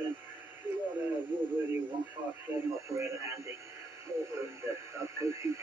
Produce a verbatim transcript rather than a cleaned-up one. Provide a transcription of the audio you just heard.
We got a World Radio one five seven operator Andy, Portland, uh, South Coast U K.